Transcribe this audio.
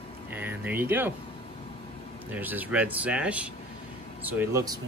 And there you go. There's his red sash. So it looks